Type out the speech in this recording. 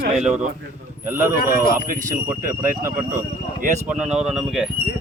ಇಸ್ಮಾಯಿಲ್ ಅವರು ಎಲ್ಲರೂ ಅಪ್ಲಿಕೇಶನ್ ಕೊಟ್ಟು ಪ್ರಯತ್ನಪಟ್ಟು ಎಸ್ ಪೊನ್ನಣ್ಣವರು ನಮಗೆ.